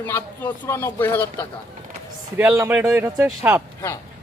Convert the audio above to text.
মাত্র 94,000 টাকা। Serial number এটা হচ্ছে 7। হ্যাঁ।